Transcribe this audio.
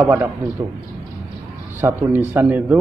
Pada waktu itu. Satu nisan itu.